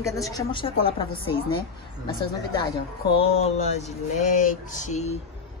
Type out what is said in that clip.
Engano, acho que já mostrei a cola pra vocês, né? Mas são as novidades, ó. Cola, gilete.